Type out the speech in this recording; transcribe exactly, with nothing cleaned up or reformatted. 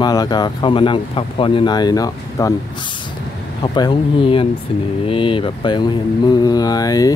มาแล้วก็เข้ามานั่งพักผ่อนอยู่ในเนาะตอน เขาไปโรงเรียนสินี่แบบไปโรงเรียนเมื่อย